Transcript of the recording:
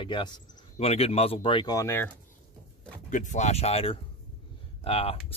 I guess. You want a good muzzle brake on there, good flash hider.